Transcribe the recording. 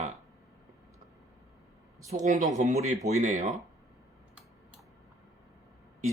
소공동 건물이 보이네요. 이